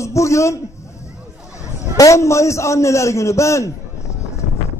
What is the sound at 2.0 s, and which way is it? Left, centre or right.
A man's voice, left.